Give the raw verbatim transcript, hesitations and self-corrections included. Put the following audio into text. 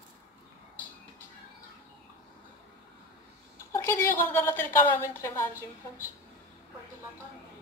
Perché devi guardare la telecamera mentre mangi? Mi faccio.